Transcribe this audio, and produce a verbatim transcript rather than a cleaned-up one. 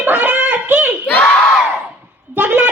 महाराज की. जगणार.